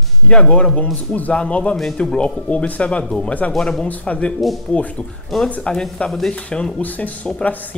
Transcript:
E agora vamos usar novamente o bloco observador, mas agora vamos fazer o oposto. Antes a gente estava deixando o sensor para cima.